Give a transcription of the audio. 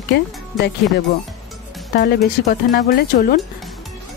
দেখিয়ে দেব। তাহলে বেশি কথা না বলে চলুন।